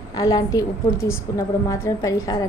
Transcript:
అలాంటి ఉప్పును తీసుకున్నప్పుడు మాత్రమే పరిహారాన్ని.